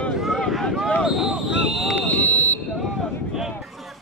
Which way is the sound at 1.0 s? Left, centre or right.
Centre.